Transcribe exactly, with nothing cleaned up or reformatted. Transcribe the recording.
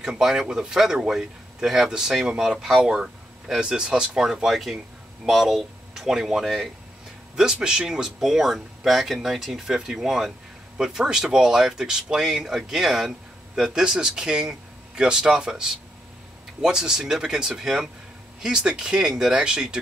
Combine it with a featherweight to have the same amount of power as this Husqvarna Viking Model twenty-one A. This machine was born back in nineteen fifty-one, but first of all I have to explain again that this is King Gustavus. What's the significance of him? He's the king that actually